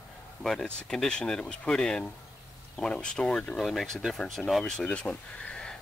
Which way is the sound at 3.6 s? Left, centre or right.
Centre.